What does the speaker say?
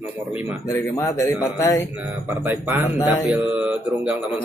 Nomor 5. Dari 5 dari partai. Nah, Partai PAN, Dapil Gerunggang Taman.